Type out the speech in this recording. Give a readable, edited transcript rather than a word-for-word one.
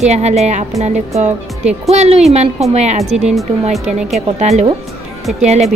তেতিয়াহ'লে আপোনালোকক দেখুৱালোঁ ইমান সময় আজিৰ দিনটো মই কেনেকৈ কটালোঁ। তেতিয়াহ'লে।